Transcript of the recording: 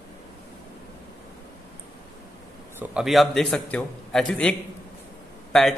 सो अभी आप देख सकते हो एटलीस्ट एक पैटर्न।